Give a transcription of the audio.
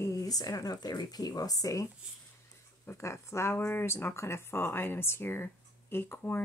These, I don't know if they repeat, we'll see. We've got flowers and all kind of fall items here. Acorn.